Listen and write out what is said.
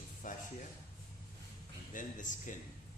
Fascia, and then the skin.